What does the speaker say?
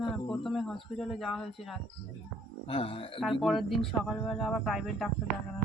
হ্যাঁ, প্রথমে হসপিটালে যাওয়া হয়েছে রাত্রিবেলা। হ্যাঁ, তারপরের দিন সকালবেলা আবার প্রাইভেট ডাক্তার দেখানো।